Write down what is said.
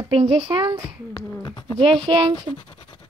50, 10.